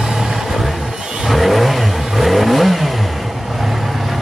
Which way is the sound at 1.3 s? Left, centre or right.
Centre.